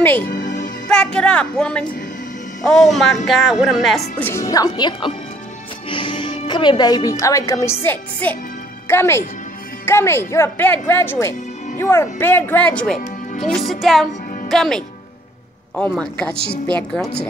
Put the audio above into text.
Gummy, back it up, woman. Oh my God, what a mess. Yum, yum. Come here, baby. All right, Gummy, sit, sit. Gummy, Gummy, you're a bad graduate. You are a bad graduate. Can you sit down? Gummy. Oh my God, she's a bad girl today.